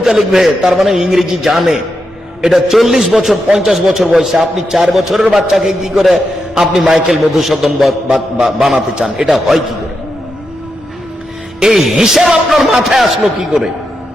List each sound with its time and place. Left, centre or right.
0.0 s a man's voice: centre
8.1 s a man's voice: centre
9.3 s speech: centre
11.6 s music: right
11.9 s a man's voice: centre